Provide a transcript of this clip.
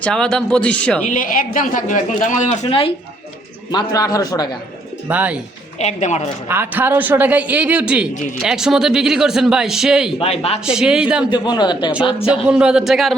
চাওয়া দাম 2500। নিলে একদম থাকবে, একদম দামাদামি মাসে নাই, মাত্র 1800 টাকা। ভাই। একদম 1800 টাকা। 1800 টাকায় এই বিউটি। জি। এক সময় তো বিক্রি করছেন ভাই সেই ভাই, বাচ্চা সেই দাম 14-15 হাজার টাকা। 14-15 হাজার টাকা। আর।